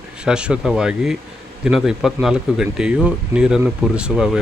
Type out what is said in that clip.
ಶಾಶ್ವತವಾಗಿ ದಿನದ 24 ಗಂಟೆಯೂ ನೀರನ್ನು ಪೂರೈಸುವ.